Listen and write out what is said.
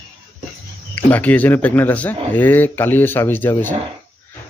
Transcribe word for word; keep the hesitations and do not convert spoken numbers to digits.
বাকী এজনী প্ৰেগনেণ্ট আছে, এই কালি ছাৰ্ভিচ দিয়া গৈছে।